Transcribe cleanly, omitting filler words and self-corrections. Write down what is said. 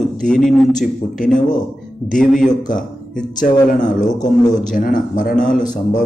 దేని నుంచి పుట్టినవో దేవి యొక్క ఇచ్చ వలన లోకంలో జనన మరణాలు.